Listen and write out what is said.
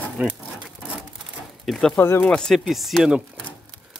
Ele tá fazendo uma assepsia no.